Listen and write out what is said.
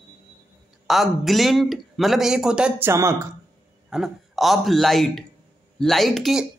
अ glint मतलब एक होता है चमक, है ना, of light, light की।